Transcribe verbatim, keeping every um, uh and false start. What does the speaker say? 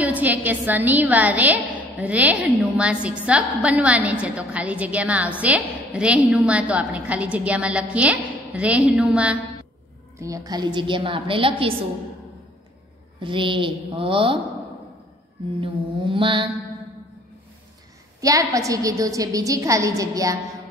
છે કે શનિવારે રેહનુમા શિક્ષક બનવાની છે, તો ખાલી જગ્યામાં આવશે રેહનુમા. તો આપણે ખાલી જગ્યામાં લખીએ રેહનુમા. તો અહીંયા ખાલી જગ્યામાં આપણે લખીશું રે હ નુમા. ત્યાર પછી કીધું છે બીજી ખાલી જગ્યા.